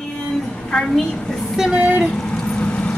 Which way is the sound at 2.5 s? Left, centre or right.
Left.